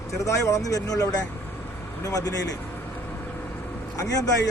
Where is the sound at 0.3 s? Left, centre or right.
Left.